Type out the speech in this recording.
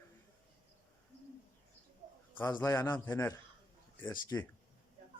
Gazla yanan fener. Eski.